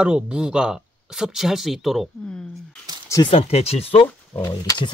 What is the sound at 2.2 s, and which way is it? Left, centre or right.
Speech, centre.